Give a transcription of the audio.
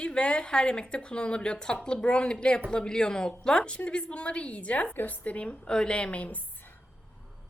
Ve her yemekte kullanılabiliyor. Tatlı brownie bile yapılabiliyor nohutla. Şimdi biz bunları yiyeceğiz. Göstereyim öğle yemeğimiz.